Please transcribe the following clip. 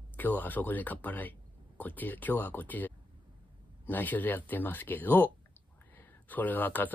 今日はあそこでかっぱらい、こっち、今日はこっちで内緒でやってますけど、それは。